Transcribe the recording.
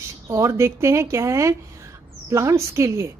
और देखते हैं क्या है प्लांट्स के लिए।